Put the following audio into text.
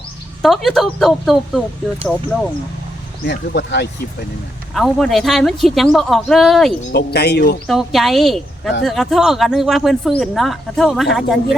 ตบอยู่ตูบตูบตูบตูบอยู่ตบโลงอะ เนี่ยคือบ่ถ่ายคลิปไปนี่แม่ เอาบ่ได้ทายมันคิดหยังบ่ออกเลย ตกใจอยู่ ตกใจกระโทษก็นึกว่าเพิ่นฟื้นเนาะกระโทษมาหาจันจิ